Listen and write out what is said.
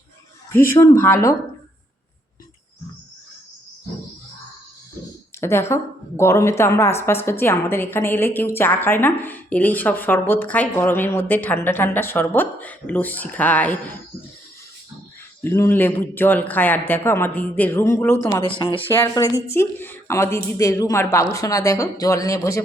ভীষণ ভালো। দেখো গরমে তো আমরা আশপাশ করছি, আমাদের এখানে এলে কেউ চা খায় না, এলেই সব শরবত খায়। গরমের মধ্যে ঠান্ডা ঠান্ডা শরবত, লস্যি খায়, নুন লেবুর জল খায়। আর দেখো আমার দিদিদের রুমগুলোও তোমাদের সঙ্গে শেয়ার করে দিচ্ছি। আমার দিদিদের রুম আর বাবুসোনা দেখো জল নিয়ে বসে।